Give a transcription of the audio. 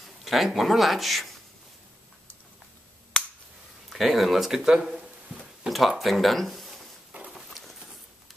Okay, one more latch. Okay, and then let's get the top thing done.